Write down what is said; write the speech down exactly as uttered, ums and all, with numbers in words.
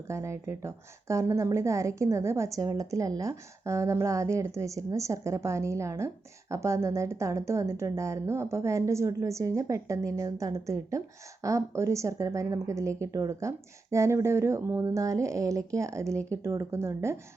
കൊടുക്കാനായിട്ട് കേട്ടോ. കാരണം നമ്മളിത് അരയ്ക്കുന്നത് പച്ചവെള്ളത്തിലല്ല, നമ്മൾ ആദ്യം എടുത്ത് വെച്ചിരുന്ന ശർക്കര പാനിയിലാണ്. അപ്പോൾ അത് നന്നായിട്ട് തണുത്ത് വന്നിട്ടുണ്ടായിരുന്നു. അപ്പോൾ ഫാനിന്റെ ചുവട്ടിൽ വെച്ച് കഴിഞ്ഞാൽ പെട്ടെന്ന് തന്നെ ഒന്ന് തണുത്ത് കിട്ടും. ആ ഒരു ശർക്കര പാനി നമുക്കിതിലേക്ക് ഇട്ട് കൊടുക്കാം. ഞാനിവിടെ ഒരു മൂന്ന് നാല് ഏലക്ക ഇതിലേക്ക് ഇട്ട് കൊടുക്കുന്നുണ്ട്.